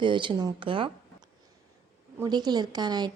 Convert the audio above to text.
ഉപയോഗിച്ച് നോക്കുക. മുടി കിളിർക്കാനായിട്ട്.